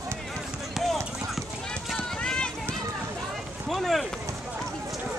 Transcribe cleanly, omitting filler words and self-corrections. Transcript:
Corner.